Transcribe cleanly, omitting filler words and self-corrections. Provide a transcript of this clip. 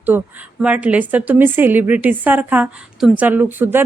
Wattless तर तुम्ही सेलिब्रिटीजसारखा तुमचा लुकसुद्धा.